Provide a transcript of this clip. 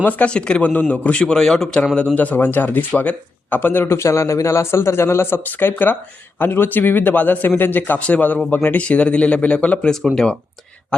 नमस्कार शेतकरी बंधूंनो, कृषीपुरा या यूट्यूब चॅनलमध्ये तुमच्या सर्वांचे हार्दिक स्वागत. आपण जर यूट्यूब चॅनल नवीन आला असेल तर चॅनलला सबस्क्राईब करा आणि रोजची विविध बाजार समित्यांचे कापसाचे बाजारभाव बघण्यासाठी शेजारी दिलेल्या बेल आयकॉनला प्रेस करून ठेवा.